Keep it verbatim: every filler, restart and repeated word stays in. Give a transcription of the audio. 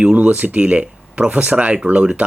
യൂണിവേഴ്സിറ്റിയിലെ പ്രൊഫസറായിട്ടുള്ള ഒരു.